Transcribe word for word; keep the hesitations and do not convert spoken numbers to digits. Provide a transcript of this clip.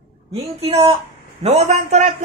人気のノーザントラック。